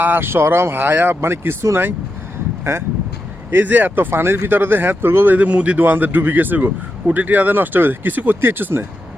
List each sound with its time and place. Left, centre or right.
0.0 s speech: right
2.7 s speech: right
3.5 s speech: right